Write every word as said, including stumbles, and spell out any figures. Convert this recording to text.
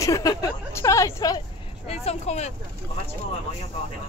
Try, try. Make some comment.